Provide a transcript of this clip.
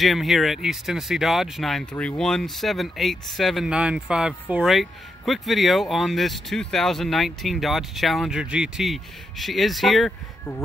Jim here at East Tennessee Dodge, 931-787-9548. Quick video on this 2019 Dodge Challenger GT. She is here,